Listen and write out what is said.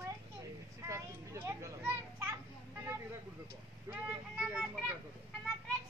ನಮ್ಮ ಹತ್ರ.